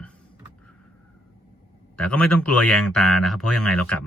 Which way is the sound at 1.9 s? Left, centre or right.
Centre.